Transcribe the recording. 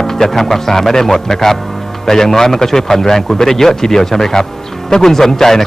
จะทำความสะอาดไม่ได้หมดนะครับ แต่อย่างน้อยมันก็ช่วยผ่อนแรงคุณไปได้เยอะทีเดียวใช่ไหมครับ ถ้าคุณสนใจนะ